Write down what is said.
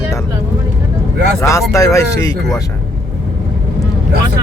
রাস্তায় ভাই সেই কুয়াশা।